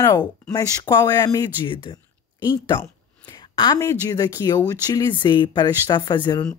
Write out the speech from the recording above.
Carol, mas qual é a medida? Então, a medida que eu utilizei para estar fazendo